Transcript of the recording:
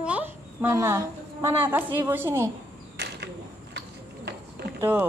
Mana? Mana, kasih ibu sini. Tuh.